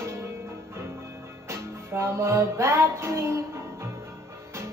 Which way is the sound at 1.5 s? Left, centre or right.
Right.